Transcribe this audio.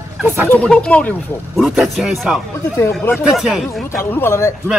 Ko sa cogo di? Ko kumaw de bɛ fɔ. Olu tɛ tiɲɛ ye sa. Olu tɛ tiɲɛ ye. O tɛ tiɲɛ ye. Olu b'a la dɛ. Jumɛn?